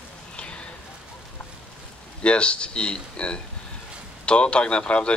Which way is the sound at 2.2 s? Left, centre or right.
Left.